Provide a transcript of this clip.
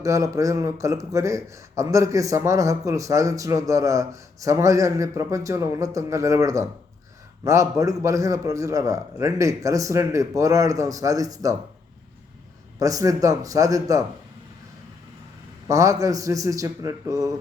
వర్గాల ప్రజలను కలుపుకొని అందరికీ సమాన హక్కులు సాధించడం ద్వారా సమాజాన్ని ప్రపంచంలో ఉన్నతంగా నిలబెడదాం. నా బడుగు బలహీన ప్రజలారా, రండి, కలిసి రండి, పోరాడదాం, సాధిద్దాం, ప్రశ్నిద్దాం, సాధిద్దాం. మహాకవి శ్రీశ్రీ చెప్పినట్టు.